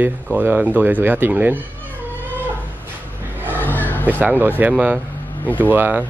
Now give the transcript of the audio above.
Có đội ở dưới Hà Tĩnh lên để sáng đó xem chú.